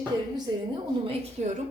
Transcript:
Şekerin üzerine unumu ekliyorum.